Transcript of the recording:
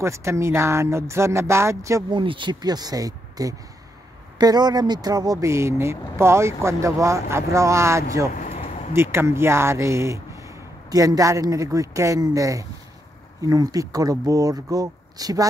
Questa Milano, zona Baggio, municipio 7. Per ora mi trovo bene, poi quando avrò agio di cambiare, di andare nel weekend in un piccolo borgo, ci vado.